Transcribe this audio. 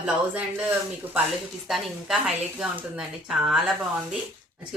Blouse and మీకు పళ్ళు చూపిస్తాను, ఇంకా హైలైట్ గా ఉంటుందండి, చాలా బాగుంది. మంచి.